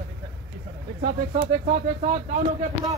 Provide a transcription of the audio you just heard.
एक साथ, एक साथ, एक साथ, एक साथ, डाउन हो गया पूरा।